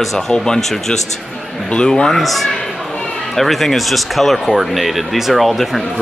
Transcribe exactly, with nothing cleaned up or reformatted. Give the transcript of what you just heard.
There's a whole bunch of just blue ones. Everything is just color coordinated. These are all different.